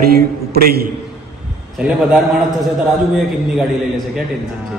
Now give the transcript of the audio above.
ઉપડેગી. છેલ્લે વધારે માણસ થશે તો રાજુભાઈ કિમની ગાડી લઈ લેશે, ક્યાં ટેન્શન છે.